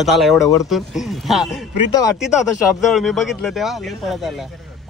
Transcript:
आला एवढं वरतून. हा, प्रीतम तिथं होता शॉप जवळ, मी बघितलं तेव्हा लय पळत आला.